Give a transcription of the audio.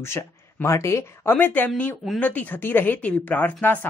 છે. માટે અમે તેમની ઉન્નતિ થતી રહે તેવી પ્રાર્થના.